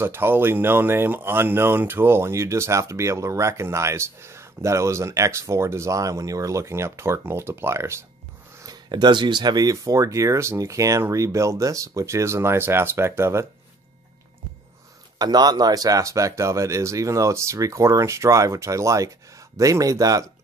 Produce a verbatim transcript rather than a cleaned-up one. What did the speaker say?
A totally no-name, unknown tool, and you just have to be able to recognize that it was an X four design when you were looking up torque multipliers. It does use heavy four gears, and you can rebuild this, which is a nice aspect of it. A not nice aspect of it is, even though it's three quarter inch drive, which I like, they made that